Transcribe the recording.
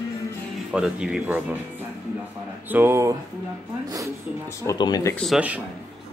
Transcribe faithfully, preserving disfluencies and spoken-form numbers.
For the T V problem. So it's automatic search.